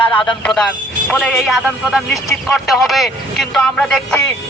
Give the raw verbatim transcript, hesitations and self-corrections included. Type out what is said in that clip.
আদান প্রদান। ফলে এই আদান প্রদান নিশ্চিত করতে হবে। কিন্তু আমরা দেখছি।